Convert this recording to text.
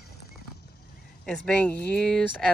It's being used